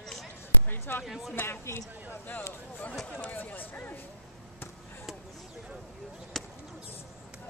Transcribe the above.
Are you talking smacky? No.